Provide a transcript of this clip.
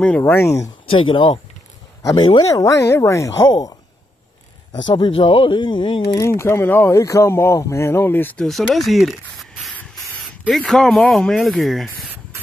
Mean, the rain take it off. I mean, when it rain, it rain hard. And some people say, oh, it ain't coming off. It come off, man. Don't listen to it. So let's hit it. It come off, man. Look here.